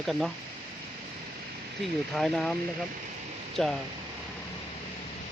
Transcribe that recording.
กันเนาะ ที่อยู่ท้ายน้ำนะครับ จาก